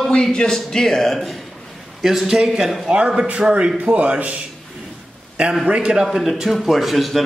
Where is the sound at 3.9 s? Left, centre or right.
Right.